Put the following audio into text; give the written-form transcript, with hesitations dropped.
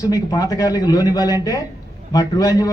మీకు పాత కార్లకి లోన్ ఇవ్వాలంటే మా ట్రూ.